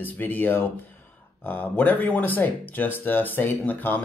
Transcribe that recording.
This video. Whatever you want to say, just say it in the comments.